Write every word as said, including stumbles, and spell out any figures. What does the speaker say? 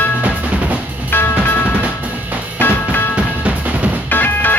(no speech)